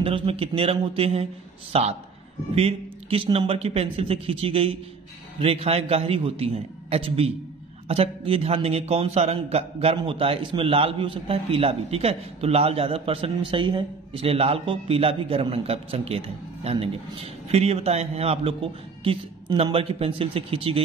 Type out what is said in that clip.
इंद्रधनुष में कितने रंग होते हैं? 7। फिर किस नंबर की पेंसिल से खींची गई रेखाएं गहरी होती हैं? HB। अच्छा ये ध्यान देंगे कौन सा रंग गर्म होता है, इसमें लाल भी हो सकता है, पीला भी, ठीक है। तो लाल ज़्यादा परसेंट में सही है, इसलिए लाल को, पीला भी गर्म रंग का संकेत है, ध्यान देंगे। फिर ये बताए हैं हम आप लोग को किस नंबर की पेंसिल से खींची गई।